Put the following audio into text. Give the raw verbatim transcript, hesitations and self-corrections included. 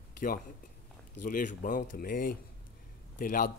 Aqui, ó. Azulejo bom também. Telhado.